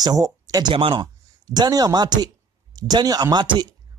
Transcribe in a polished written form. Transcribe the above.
Hɔ ɛde ama no Daniel Amartey, Daniel Amartey.